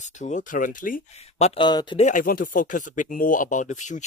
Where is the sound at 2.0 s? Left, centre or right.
Left.